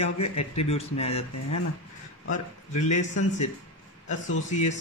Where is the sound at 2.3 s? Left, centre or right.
Left.